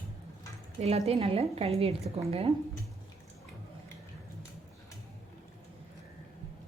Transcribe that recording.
எல்லாத்தையும் நல்லா கழுவி எடுத்துக்கோங்க.